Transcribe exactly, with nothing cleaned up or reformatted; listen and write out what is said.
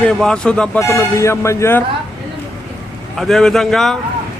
వాసు దంపతులు, విఎం మంజర్, అదేవిధంగా.